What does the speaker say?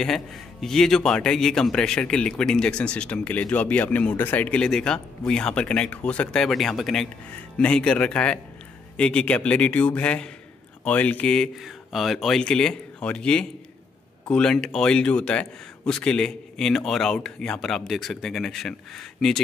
है। ये जो पार्ट है ये कंप्रेशर के liquid injection system के लिए, जो अभी आपने मोटर साइड के लिए देखा वो यहाँ पर कनेक्ट हो सकता है, बट यहाँ पर कनेक्ट नहीं कर रखा है। एक ही कैपिलरी ट्यूब है ऑयल के लिए, और ये कूलेंट ऑयल जो होता है उसके लिए इन और आउट यहाँ पर आप देख सकते हैं कनेक्शन। नीचे।